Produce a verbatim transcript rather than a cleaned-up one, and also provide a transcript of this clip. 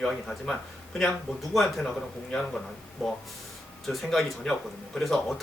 공유하긴 하지만 그냥 뭐 누구한테나 그런 공유하는 건 뭐 저 생각이 전혀 없거든요. 그래서.